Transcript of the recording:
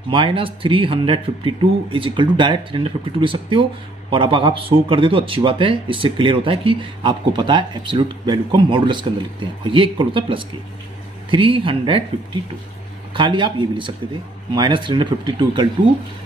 -352 is equal to direct 352 ले सकते हो, और अब अगर आप शो कर दे तो अच्छी बात है, इससे क्लियर होता है कि आपको पता है एब्सोल्यूट वैल्यू को मॉडुलस के अंदर लिखते हैं, और ये इक्वल होता है प्लस के 352। खाली आप ये भी लिख सकते थे -352 इक्वल टू।